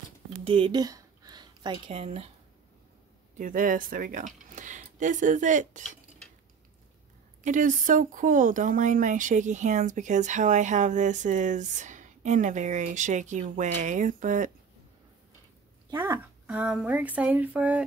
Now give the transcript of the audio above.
did. If I can do this, there we go. This is it. It is so cool. Don't mind my shaky hands because how I have this is in a very shaky way, but yeah, we're excited for it.